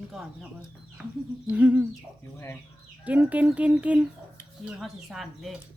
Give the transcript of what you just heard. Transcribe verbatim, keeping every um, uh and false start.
ก่อนพี่น้องเอ้ย หิวแฮง กินกินกินกิน อยู่เฮาสิสั่นเด้